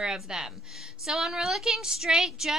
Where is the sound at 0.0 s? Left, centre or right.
Centre.